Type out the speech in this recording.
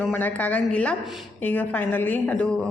ಮಾಡೋಕ್ಕಾಗಂಗಿಲ್ಲ. ಈಗ ಫೈನಲಿ ಅದು.